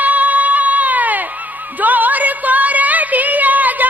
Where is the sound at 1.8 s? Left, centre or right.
Right.